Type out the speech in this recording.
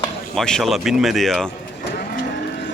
Maşallah binmedi ya.